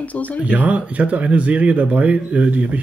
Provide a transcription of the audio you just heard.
Und so sind? Ja, ich hatte eine Serie dabei, die habe ich